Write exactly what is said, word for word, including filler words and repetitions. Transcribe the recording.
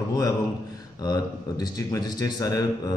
এবং district magistrate স্যারের।